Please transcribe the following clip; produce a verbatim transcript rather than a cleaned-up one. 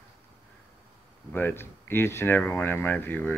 But each and every one of my viewers.